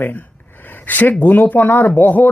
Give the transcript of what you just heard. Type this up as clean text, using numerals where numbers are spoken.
সে গুণপনার বহর।